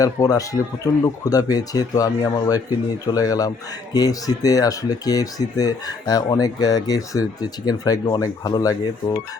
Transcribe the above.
তারপর আসলে প্রচণ্ড ক্ষুধা পেয়েছে, তো আমি আমার ওয়াইফকে নিয়ে চলে গেলাম কেএফসিতে। আসলে কেএফসিতে অনেক কেএফসির যে চিকেন ফ্রাইগুলো অনেক ভালো লাগে। তো।